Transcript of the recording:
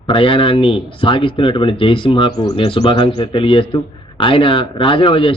ప్రయాణాన్ని సాగిస్తున్నటువంటి జయసింహకు నేను శుభాకాంక్షలు తెలియజేస్తూ, ఆయన రాజీనామా చేసిన.